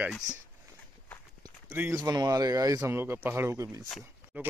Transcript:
Guys reels बनवा रहे guys हम लोग का पहाड़ों के बीच से। लोग।